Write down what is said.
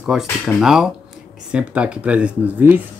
Mascote do canal, que sempre está aqui presente nos vídeos.